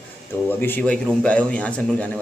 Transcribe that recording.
तो अभी शिवाई के रूम पे आया हूँ, यहाँ से हम लोग जाने वाले।